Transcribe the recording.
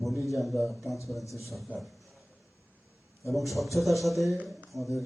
বলি যে আমরা ট্রান্সপারেন্সির সরকার এবং স্বচ্ছতার সাথে আমাদের।